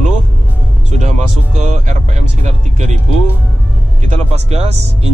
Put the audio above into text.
Sudah masuk ke RPM sekitar 3000. Kita lepas gas.